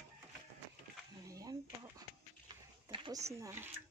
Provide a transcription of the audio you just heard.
Ayan po. Tapos na.